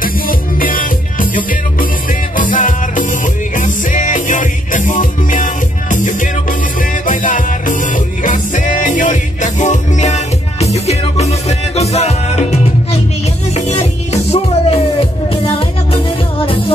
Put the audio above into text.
Cumbia, yo quiero con usted gozar. Oiga, señorita cumbia, yo quiero con usted bailar. Oiga, señorita cumbia, yo quiero con usted gozar. Ay, me llama señorita. ¡Súbele! Que la baila con el corazón.